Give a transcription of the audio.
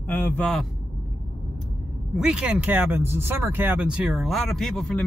Of weekend cabins and summer cabins here. And a lot of people from the